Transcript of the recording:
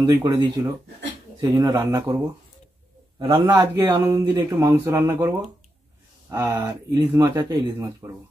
বন্ধই করে দিয়েছিল, সেই জন্য রান্না করব। রান্না আজকে আনন্দ দিনে একটু মাংস রান্না করব, আর ইলিশ মাছ আছে, ইলিশ মাছ করব।